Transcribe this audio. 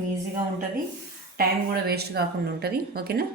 ఈజీగా ఉంటుంది, టైం కూడా వేస్ట్ కాకుండా ఉంటుంది. ఓకేనా?